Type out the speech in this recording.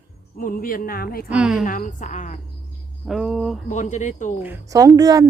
หมุนเวียนน้ำให้เขาให้น้ำสะอาด โอ้ บอนจะได้โต 2 เดือน